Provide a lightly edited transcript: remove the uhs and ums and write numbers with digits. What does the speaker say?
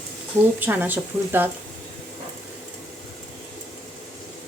खूप छान अशा फुलतात.